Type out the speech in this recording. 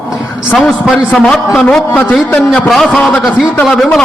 సంస్పరిసమాత్మ నూత్న చైతన్య ప్రాసాదక శీతల విమల.